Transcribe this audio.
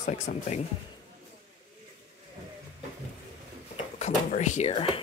Like something. Come over here.